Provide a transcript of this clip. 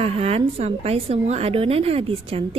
Tahan sampai semua adonan habis cantik.